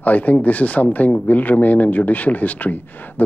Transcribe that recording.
I think this is something will remain in judicial history. The